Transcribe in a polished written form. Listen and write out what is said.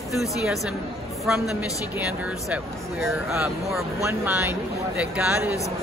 Enthusiasm from the Michiganders that we're more of one mind, that God is